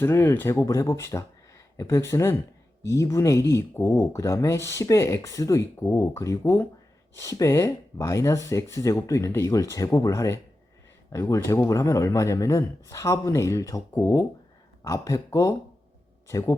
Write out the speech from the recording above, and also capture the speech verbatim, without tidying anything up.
를 제곱을 해봅시다. 에프엑스는 이분의 일이 있고 그 다음에 십의 x도 있고 그리고 십의 마이너스 x제곱도 있는데 이걸 제곱을 하래. 이걸 제곱을 하면 얼마냐면은 사분의 일 적고 앞에 거 제곱.